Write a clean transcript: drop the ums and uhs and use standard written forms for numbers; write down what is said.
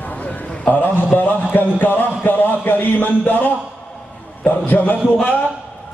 أره بره كنكره كرا كريما دره، ترجمتها.